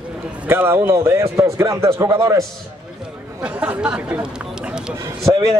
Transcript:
Cada uno de estos grandes jugadores. Se viene.